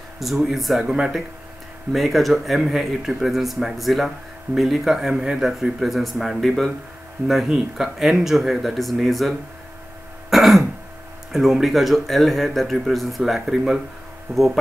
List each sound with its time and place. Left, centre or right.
0.2 s speech: centre
10.3 s throat clearing: centre
11.3 s speech: centre